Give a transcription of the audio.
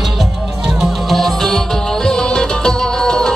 (no speech)